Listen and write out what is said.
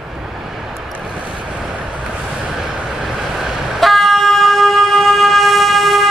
(no speech)